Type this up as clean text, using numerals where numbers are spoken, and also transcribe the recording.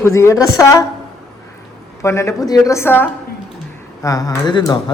പുതിയ ഡ്രസ്സാ പൊന്നെ, പുതിയ ഡ്രസ്സാ. ആ അത് തിന്നോ.